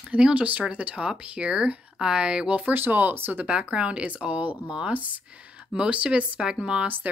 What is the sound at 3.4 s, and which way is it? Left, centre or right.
Speech, right.